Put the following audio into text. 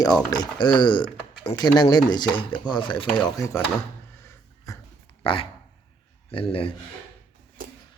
ออกดิเออมันแค่นั่งเล่นเฉยๆเดี๋ยวพ่อเอาสายไฟออกให้ก่อนเนาะ ไป เล่นเลย